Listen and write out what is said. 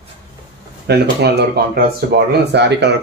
ரெண்டு பக்கமும் நல்ல ஒரு கான்ட்ராஸ்ட் பார்டர். அந்த சாரி கலர்.